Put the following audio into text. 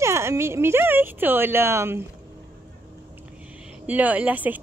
Mira esto, las